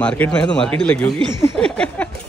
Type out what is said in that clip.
Market में है तो मार्केट ही लगी होगी।